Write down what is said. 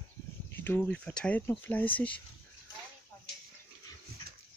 Die Dori verteilt noch fleißig.